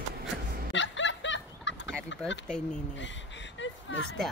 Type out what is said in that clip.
Happy birthday, Nene. Miss.